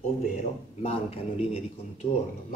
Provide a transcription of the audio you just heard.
Ovvero mancano linee di contorno,